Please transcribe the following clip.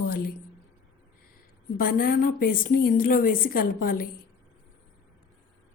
Banana పేస్ట్ని ఇందులో వేసి కలపాలి.